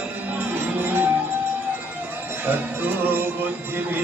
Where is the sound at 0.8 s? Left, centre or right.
Right.